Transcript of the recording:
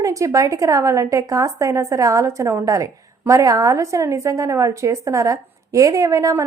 నుంచి బయటికి రావాలంటే కాస్తైనా సరే ఆలోచన ఉండాలి. మరి ఆ ఆలోచన నిజంగానే వాళ్ళు చేస్తున్నారా? ఏది ఏమైనా.